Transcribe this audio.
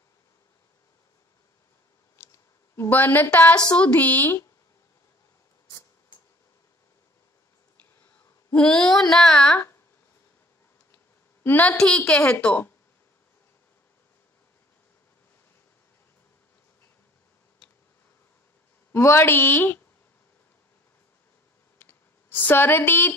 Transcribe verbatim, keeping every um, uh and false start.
બનતા સુધી હું ના નથી કહેતો. વળી શરદી.